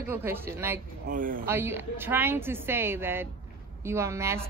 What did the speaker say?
Question. Like, Oh, yeah. Are you trying to say that you are masculine?